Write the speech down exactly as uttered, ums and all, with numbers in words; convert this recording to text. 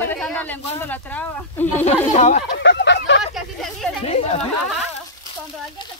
Les anda lenguando la traba. No, es que así se dice. ¿Sí? Ajá. Cuando alguien se